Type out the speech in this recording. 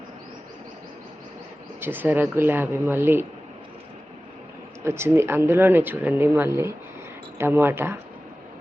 చూసారా, గులాబీ మళ్ళీ వచ్చింది. అందులోనే చూడండి మళ్ళీ టమాటా.